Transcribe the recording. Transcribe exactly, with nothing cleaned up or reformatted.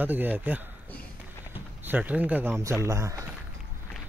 गया क्या? शटरिंग का काम चल रहा है।